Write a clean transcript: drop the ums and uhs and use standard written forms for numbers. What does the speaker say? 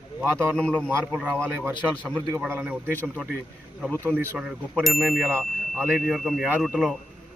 వాతావరణంలో మార్పులు రావాలి, వర్షాలు సమృద్ధిగా పడాలనే ఉద్దేశంతో ప్రభుత్వం తీసుకున్న గొప్ప నిర్ణయం ఇలా ఆలయ నియోజకవర్గం యారుటలో.